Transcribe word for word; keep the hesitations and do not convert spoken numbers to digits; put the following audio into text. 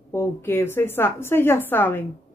Porque vocês, vocês já sabem.